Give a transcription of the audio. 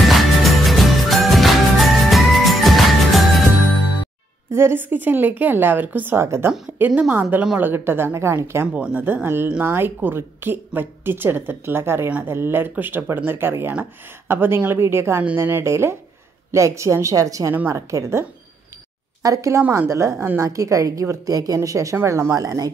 Jerry's കിച്ചണിലേക്ക് എല്ലാവർക്കും സ്വാഗതം. ഇന്ന് മാന്തളം മുളകിട്ടതാണ് കാണിക്കാൻ പോകുന്നത്. നന്നായി കുറുക്കി വറ്റിച്ചെടുത്തിട്ടുള്ള കറിയാണ്. അതെല്ലാവർക്കും ഇഷ്ടപ്പെടുന്നൊരു കറിയാണ്. അപ്പോൾ നിങ്ങൾ വീഡിയോ കാണുന്നതിനിടയിൽ ലൈക്ക് ചെയ്യാനും ഷെയർ ചെയ്യാനും മറക്കരുത്. 1/2 കിലോ മാന്തൾ നന്നാക്കി കഴുകി വൃത്തിയാക്കിയതിന് ശേഷം വെള്ളം വാലാനായിട്ട്